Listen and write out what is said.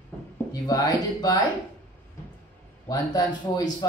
Divided by 1 times 4 is 5.